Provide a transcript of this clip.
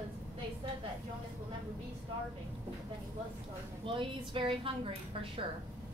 They said that Jonas will never be starving, but then he was starving. Well, he's very hungry for sure.